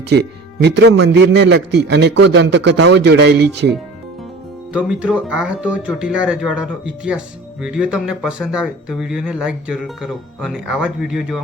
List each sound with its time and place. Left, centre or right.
0.6 s a man's voice: right
4.7 s speech: centre